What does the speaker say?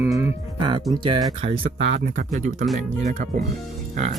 กุญแจไขสตาร์ทนะครับจะอยู่ตำแหน่งนี้นะครับผม